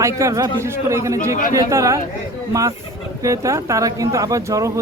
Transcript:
পাইকাররা, বিশেষ করে এখানে যে ক্রেতারা, মাছ ক্রেতা, তারা কিন্তু আবার জড়ো।